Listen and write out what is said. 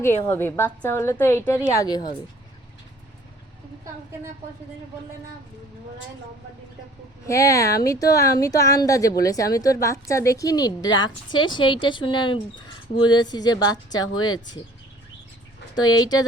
আগে হবে, বাচ্চা হলে তো এইটারই আগে হবে। তুমি কালকে না পরশু দিন বললে না মনে হয় লম্বা ডিমটা ফুটলো। হ্যাঁ, আমি তো আন্দাজে বলেছি, আমি তোর বাচ্চা দেখিনি, ডাকছে সেইটা শুনে আমি বুঝেছি যে বাচ্চা হয়েছে। তো এইটা।